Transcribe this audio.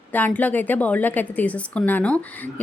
దాంట్లోకి అయితే బౌల్లోకి అయితే తీసేసుకున్నాను.